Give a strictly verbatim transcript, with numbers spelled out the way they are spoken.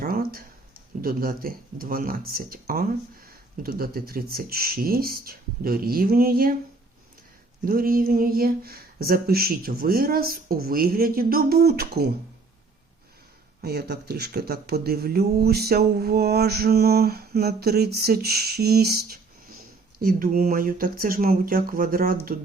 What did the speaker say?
Додати дванадцять а, додати тридцять шість, дорівнює, дорівнює. Запишіть вираз у вигляді добутку. А я так трішки так подивлюся уважно на тридцять шість і думаю, так це ж, мабуть, а квадрат.